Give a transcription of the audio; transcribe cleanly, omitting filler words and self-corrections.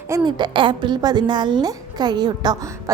എന്നിട്ട് ഏപ്രിൽ 14-ന് കഴിയും കേട്ടോ.